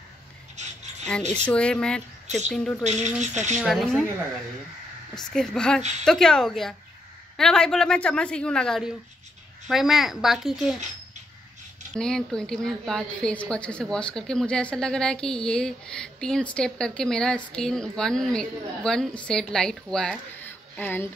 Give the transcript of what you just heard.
And इसे मैं 15 to 20 minutes रखने वाली हूँ। उसके बाद तो क्या हो गया, मेरा भाई बोला मैं चम्मच से क्यों लगा रही हूँ भाई, मैं बाकी के मैंने 20 मिनट बाद फेस को अच्छे से वॉश करके मुझे ऐसा लग रहा है कि ये 3 स्टेप करके मेरा skin one shade light हुआ है। एंड।